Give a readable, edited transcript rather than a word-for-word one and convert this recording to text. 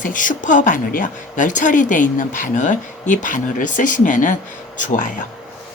슈퍼 바늘이요. 열 처리되어 있는 바늘, 이 바늘을 쓰시면은 좋아요.